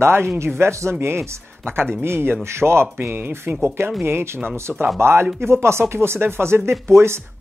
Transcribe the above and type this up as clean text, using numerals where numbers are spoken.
Em diversos ambientes, na academia, no shopping, enfim, qualquer ambiente, no seu trabalho. E vou passar o que você deve fazer depois.